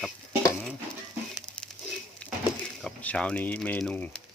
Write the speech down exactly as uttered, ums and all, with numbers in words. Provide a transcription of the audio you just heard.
ครับผม กับเช้านี้เมนู